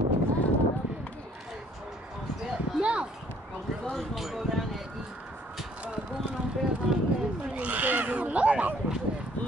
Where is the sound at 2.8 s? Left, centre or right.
Right.